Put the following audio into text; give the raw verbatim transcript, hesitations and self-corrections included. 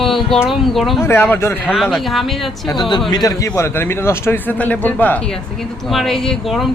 গরম গরম। আরে আমার জন্য ঠান্ডা লাগে। আমি ঘামে যাচ্ছি। এত তো মিটার কি বলে তাহলে? মিটার নষ্ট হয়েছে তাহলে বলবা। ঠিক আছে, কিন্তু তোমার এই যে গরম।